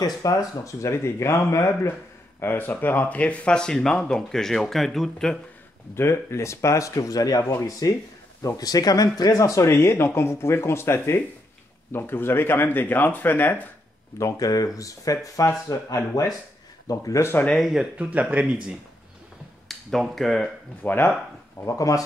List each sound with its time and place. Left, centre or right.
0.0 s speech: left
2.4 s speech: left; by 5.4 s centre
5.9 s speech: left
14.1 s speech: left
17.5 s speech: centre
17.9 s speech: centre
19.7 s speech: centre
20.8 s speech: left
21.5 s speech: left